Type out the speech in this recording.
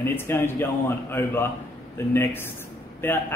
And it's going to go on over the next about